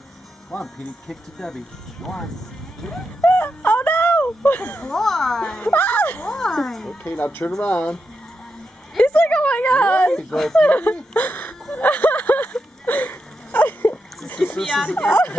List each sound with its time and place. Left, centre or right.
0.5 s speech: centre
3.2 s wail: left
4.8 s speech: centre
5.6 s speech: left
6.3 s a sound: centre
7.1 s speech: left
9.0 s a sound: left
10.3 s speech: centre
10.6 s speech: left
11.8 s a sound: left
14.2 s a sound: centre
14.9 s speech: left